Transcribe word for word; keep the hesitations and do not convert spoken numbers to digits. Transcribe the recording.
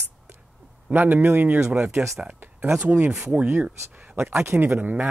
Not in a million years would I have guessed that. And that's only in four years. Like, I can't even imagine.